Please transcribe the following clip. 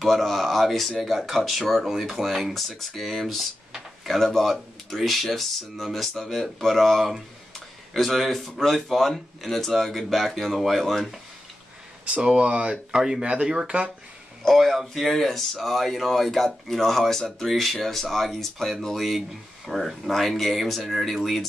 But obviously I got cut short, only playing 6 games. Got about 3 shifts in the midst of it. But it was really, really fun, and it's a good back behind the white line. So, are you mad that you were cut? Oh yeah, I'm furious. You know, I got, you know how I said 3 shifts. Augie's played in the league for 9 games and already leads